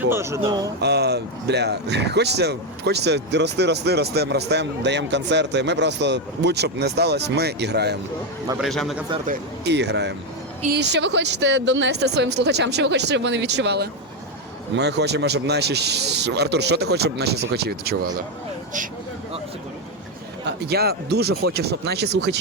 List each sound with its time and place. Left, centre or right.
0.1 s speech: centre
0.8 s speech: right
8.5 s a man's voice: centre
9.2 s speech: right
20.4 s speech: right